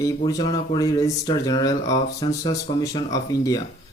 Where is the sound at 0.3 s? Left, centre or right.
Centre.